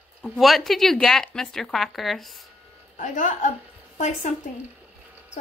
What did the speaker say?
What did you get, Mr. Quackers? I got a like something.